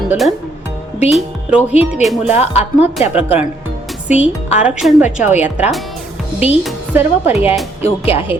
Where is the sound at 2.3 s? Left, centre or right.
Left.